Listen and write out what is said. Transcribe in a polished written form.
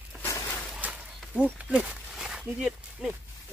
អូនេះនេះទៀតនេះ។